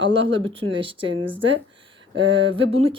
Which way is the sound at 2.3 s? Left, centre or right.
Right.